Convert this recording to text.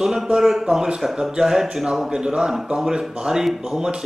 सोलन पर कांग्रेस का कब्जा है। चुनावों के दौरान कांग्रेस भारी बहुमत से।